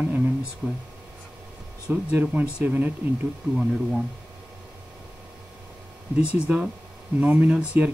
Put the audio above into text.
Mm square. So 0.78 into 201. This is the nominal shear.